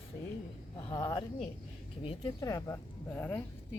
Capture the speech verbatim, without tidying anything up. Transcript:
Красиві, гарні. Квіти треба берегти.